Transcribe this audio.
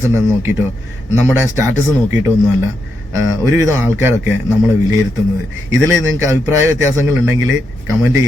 ഉണ്ടെന്ന് നോക്കിയിട്ടോ നമ്മുടെ സ്റ്റാറ്റസ് നോക്കിയിട്ടോ ഒന്നുമല്ല ഒരുവിധം ആൾക്കാരൊക്കെ നമ്മളെ വിലയിരുത്തുന്നത്. ഇതിൽ നിങ്ങൾക്ക് അഭിപ്രായ വ്യത്യാസങ്ങളുണ്ടെങ്കിൽ കമൻറ്റ്.